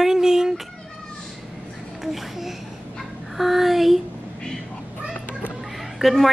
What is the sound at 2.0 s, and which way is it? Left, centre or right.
Speech, centre.